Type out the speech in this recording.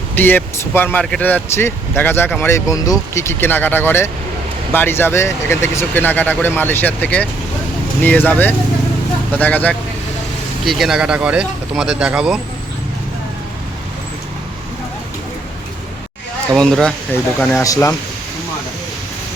TF super মার্কেটে যাচ্ছি। দেখা যাক আমার এই বন্ধু কি কি কেনাকাটা করে, বাড়ি যাবে এখান থেকে কিছু কেনাকাটা করে মালয়েশিয়ার থেকে নিয়ে যাবে। তো দেখা যাক কি কেনাকাটা করে, তো তোমাদের দেখাবো। তো বন্ধুরা এই দোকানে আসলাম।